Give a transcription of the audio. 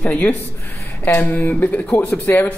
Kind of use. We've got the Courts Observatory.